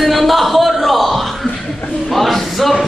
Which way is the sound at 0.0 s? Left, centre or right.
Centre.